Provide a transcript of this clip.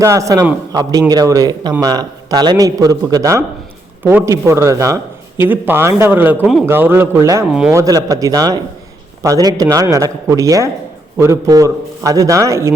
சிங்காசனம் அப்படிங்கிற ஒரு நம்ம தலைமை பொறுப்புக்கு தான் போட்டி போடுறது தான் இது. பாண்டவர்களுக்கும் கௌரவர்களுக்குள்ள மோதலை பற்றி தான் 18 நாள் நடக்கக்கூடிய ஒரு போர். அதுதான்.